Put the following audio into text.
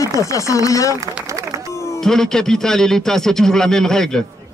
Pour Force ouvrière. Pour le capital et l'État, c'est toujours la même règle.